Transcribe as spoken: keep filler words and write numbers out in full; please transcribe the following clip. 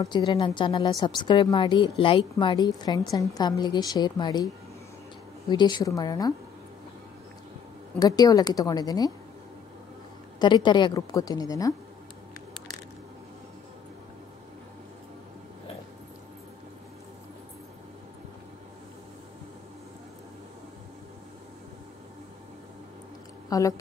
ನೋಡ್ತಿದ್ರೆ ನನ್ನ ಚಾನಲ್ನ ಸಬ್ಸ್ಕ್ರೈಬ್ ಮಾಡಿ, ಲೈಕ್ ಮಾಡಿ, ಫ್ರೆಂಡ್ಸ್ ಆ್ಯಂಡ್ ಫ್ಯಾಮಿಲಿಗೆ ಶೇರ್ ಮಾಡಿ. ವಿಡಿಯೋ ಶುರು ಮಾಡೋಣ. ಗಟ್ಟಿ ಅವಲಕ್ಕಿ ತೊಗೊಂಡಿದ್ದೀನಿ, ತರಿ ತರಿಯಾಗಿ ರುಬ್ಕೋತೀನಿ ಇದನ್ನು. ಅವಲಕ್ಕಿ.